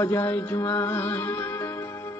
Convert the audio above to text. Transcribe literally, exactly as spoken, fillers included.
যায় জোয়ান।